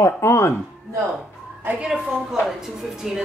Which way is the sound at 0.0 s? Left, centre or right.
Left.